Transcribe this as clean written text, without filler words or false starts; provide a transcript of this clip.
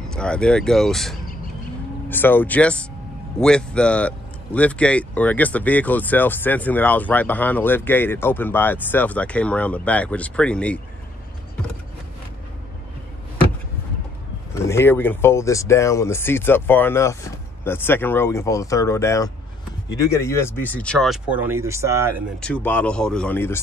All right, there it goes. So just with the liftgate, or I guess the vehicle itself, sensing that I was right behind the liftgate, it opened by itself as I came around the back, which is pretty neat. And then here we can fold this down when the seat's up far enough. That second row, we can fold the third row down. You do get a USB-C charge port on either side and then two bottle holders on either